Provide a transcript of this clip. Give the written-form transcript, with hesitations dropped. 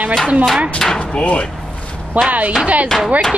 Hammer some more. Boy. Wow, you guys are working.